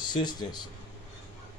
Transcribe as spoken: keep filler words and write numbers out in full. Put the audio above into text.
Consistency.